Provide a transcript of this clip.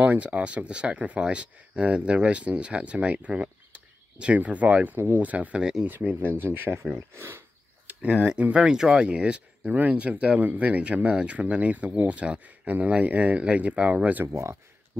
Reminds us of the sacrifice the residents had to make to provide for water for the East Midlands and Sheffield. In very dry years, the ruins of Derwent Village emerged from beneath the water and the Ladybower Reservoir.